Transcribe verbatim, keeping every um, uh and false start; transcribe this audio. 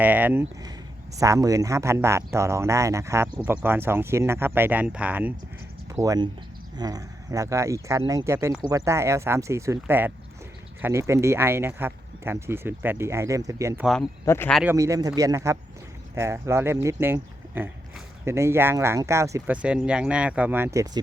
น สามหมื่นห้าพัน บาทต่อรองได้นะครับ อุปกรณ์ สอง ชิ้นนะครับ ไปดันผาน พวนอ่าแล้วก็อีกคันหนึงจะเป็นคูโบต้า แอล สามสี่ศูนย์แปด คันนี้เป็น DI นะครับ สามสี่ศูนย์แปด DI เล่มทะเบียนพร้อม รถขาก็มีเล่มทะเบียนนะครับ แต่รอเล่มนิดนึงอ่า ในยางหลัง เก้าสิบเปอร์เซ็นต์ยางหน้าก็ประมาณ